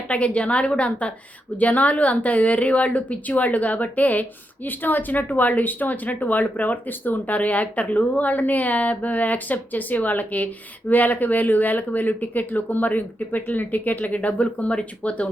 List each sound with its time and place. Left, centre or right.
0.1 s a woman's voice: left